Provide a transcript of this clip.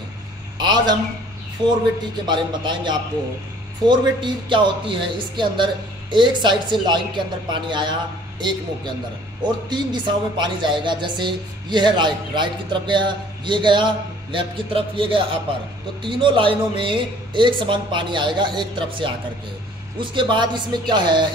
आज हम four way T के बारे में बताएंगे आपको। Four way T क्या होती है, इसके अंदर एक साइड से लाइन के अंदर पानी आया एक मुंह के अंदर और तीन दिशाओं में पानी जाएगा। जैसे ये है राइट, राइट की तरफ गया, ये गया लेफ्ट की तरफ, ये गया अपर, तो तीनों लाइनों में एक समान पानी आएगा एक तरफ से आकर के। उसके बाद इसमें क्या है,